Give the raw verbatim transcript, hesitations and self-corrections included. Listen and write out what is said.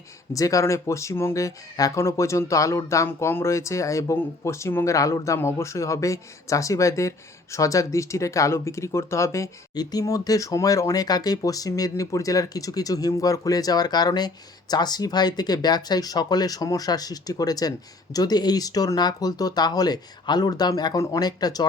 যে কারণে পশ্চিমবঙ্গে এখনও পর্যন্ত আলুর দাম কম রয়েছে এবং পশ্চিমবঙ্গের আলুর দাম অবশ্যই হবে। চাষি ভাইদের সজাগ দৃষ্টি রেখে আলু বিক্রি করতে হবে। ইতিমধ্যে সময়ের অনেক আগেই পশ্চিম মেদিনীপুর জেলার কিছু কিছু হিমঘর খুলে যাওয়ার কারণে চাষি ভাই থেকে ব্যবসায়িক সকলের সমস্যার সৃষ্টি করেছেন। যদি এই স্টোর না খুলতো তাহলে আলুর দাম এখন অনেকটা চড়া।